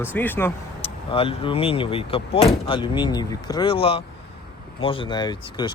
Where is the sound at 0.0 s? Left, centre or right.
Centre.